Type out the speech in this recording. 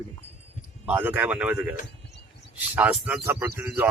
माझं काय म्हणणं माहिती का, शासनाचा प्रतिनिधी जो.